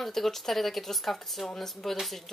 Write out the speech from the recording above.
Do tego cztery takie truskawki, co one były dosyć